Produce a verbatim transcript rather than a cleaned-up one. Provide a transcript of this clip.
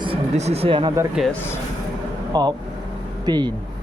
This is another case of pain.